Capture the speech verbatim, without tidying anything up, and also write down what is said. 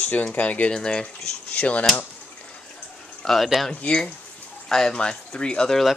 Just doing kinda good in there, just chilling out. Uh, down here, I have my three other leopards.